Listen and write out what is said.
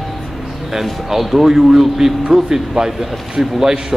And although you will be proved by the tribulation.